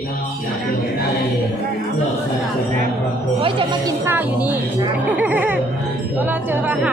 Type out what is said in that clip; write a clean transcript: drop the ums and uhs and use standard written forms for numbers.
โอ้ยจะมากินข้าวอยู่นี่ แล้วเราเจออาหาร